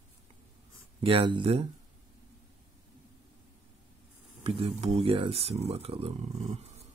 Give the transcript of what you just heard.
Geldi. Bir de bu gelsin bakalım.